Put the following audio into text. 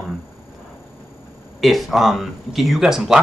If you got some block.